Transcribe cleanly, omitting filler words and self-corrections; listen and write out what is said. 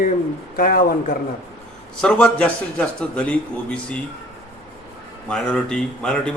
काय आवाहन करणार? सर्वात जास्तीत जास्त दलित, OBC, minority.